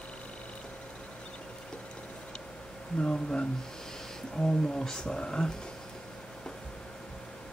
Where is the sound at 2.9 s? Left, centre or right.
Left.